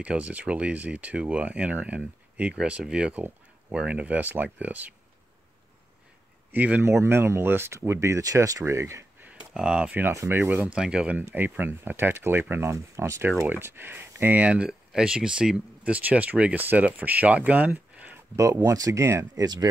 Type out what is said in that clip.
Because it's real easy to enter and egress a vehicle wearing a vest like this. Even more minimalist would be the chest rig. If you're not familiar with them, think of an apron, a tactical apron on steroids. And as you can see, this chest rig is set up for shotgun, but once again, it's very